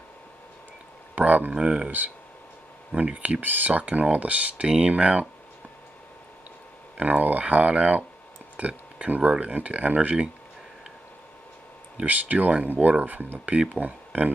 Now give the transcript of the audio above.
The problem is, when you keep sucking all the steam out and all the hot out to convert it into energy, you're stealing water from the people in